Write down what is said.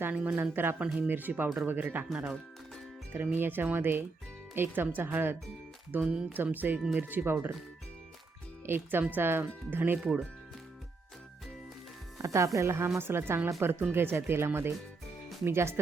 आणि मग नंतर आपण हे मिरची पावडर वगैरे टाकणार आहोत. तर मी याच्यामध्ये 1 चमचा हळद, 2 चमचे मिरची पावडर, 1 चमचा धणेपूड. आता आपल्याला हा मसाला चांगला परतून घ्यायचा आहे तेलामध्ये. मी जास्त